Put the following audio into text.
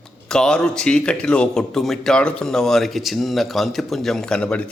Car చీకటిలో కొట్టుమిట్టాడుతున్న వారికి చిన్న కాంతిపుంజం కనబడితే.